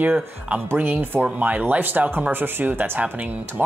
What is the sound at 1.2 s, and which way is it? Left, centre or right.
Speech, right.